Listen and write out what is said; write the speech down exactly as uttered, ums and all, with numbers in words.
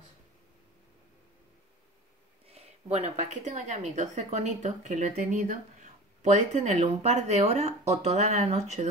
Bueno, pues aquí tengo ya mis doce conitos que lo he tenido. Podéis tenerlo un par de horas o toda la noche.